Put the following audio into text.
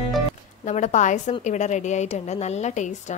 നമ്മുടെ പായസം ഇവിടെ റെഡി ആയിട്ടുണ്ട്. നല്ല ടേസ്റ്റാണ്.